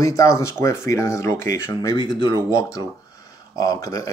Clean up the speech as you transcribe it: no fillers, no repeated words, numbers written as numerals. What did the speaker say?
20,000 square feet in his location. Maybe you can do a little walkthrough because